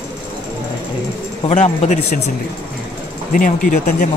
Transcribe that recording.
അപ്പോൾ ഇവിടെ 50 ഡിസ്റ്റൻസ് ഉണ്ട്. ഇതിന് നമുക്ക് 25 mm.